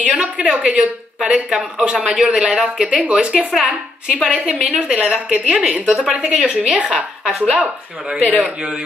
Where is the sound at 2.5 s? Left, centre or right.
Centre.